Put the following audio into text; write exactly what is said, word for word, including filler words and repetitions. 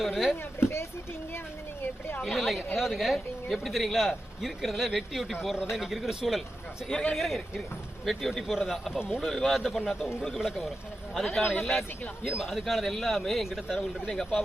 நீங்க அப்படி பேசிட்டு இங்கே வந்து நீங்க எப்படி இல்ல இல்லைங்க, அதாவதுங்க எப்படி தெரியுங்களா, இருக்கிறதுல வெட்டி ஒட்டி போடுறதா இன்னைக்கு இருக்கிற சூழல். சரி, இருங்க, இருங்க, இருங்க, இருங்க. வெட்டி ஒட்டி போடுறதா அப்ப முழு விவாதத்தை பண்ணாதான் உங்களுக்கு விளக்கம் வரும். அதுக்கான எல்லா இருமா, அதுக்கானது எல்லாமே எங்கிட்ட தரவுகள் இருக்குது. எங்க அப்பா.